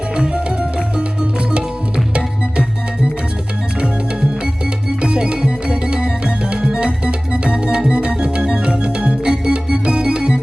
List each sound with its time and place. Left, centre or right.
0.2 s music: right
2.1 s music: right
4.9 s music: right